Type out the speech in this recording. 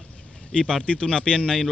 Y partirte una pierna y